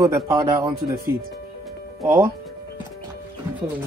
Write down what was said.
The powder onto the feet, or follow.